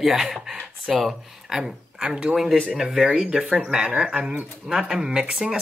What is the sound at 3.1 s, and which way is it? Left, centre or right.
Speech, right.